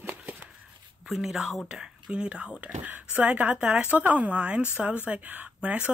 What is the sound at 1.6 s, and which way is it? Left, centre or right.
Speech, centre.